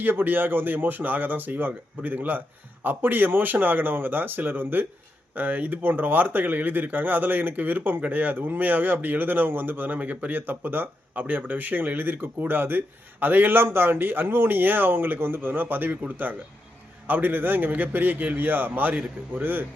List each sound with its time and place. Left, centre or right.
0.0 s a man's voice: right